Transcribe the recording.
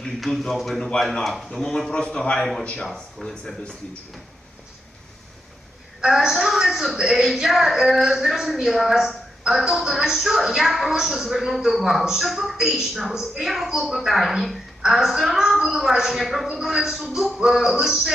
Йдуть до обвинувального акту. Тому ми просто гаємо час, коли це досліджуємо. Шановний суд, я зрозуміла вас. Тобто, на що я прошу звернути увагу, що фактично у своєму клопотанні сторона обвинувачення пропонує суду лише.